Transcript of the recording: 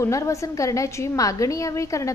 पुनर्वसन करण्याची मागणी यावेळी करण्यात.